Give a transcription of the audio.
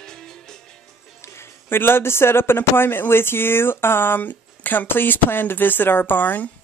We'd love to set up an appointment with you. Come, please plan to visit our barn.